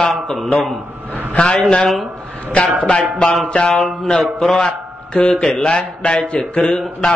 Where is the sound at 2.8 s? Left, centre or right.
Centre.